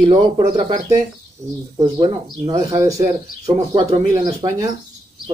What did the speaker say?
Y luego, por otra parte, pues bueno, no deja de ser, somos 4.000 en España.